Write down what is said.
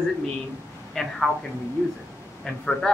Does it mean and how can we use it? And for that,